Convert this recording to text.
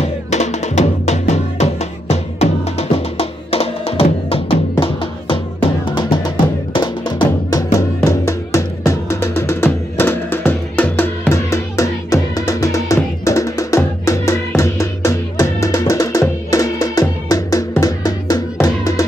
(no speech)